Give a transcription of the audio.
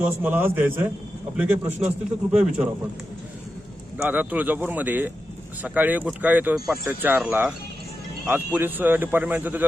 मला आज द्यायचा आहे. आपले काही प्रश्न असतील तर कृपया विचारा आपण. दादा, तुळजापूरमध्ये सकाळी गुटखा येतो पहाटे 4ला. आज पोलीस डिपार्टमेंटचं त्याच्या.